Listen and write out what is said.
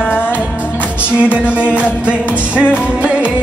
She didn't mean a thing to me.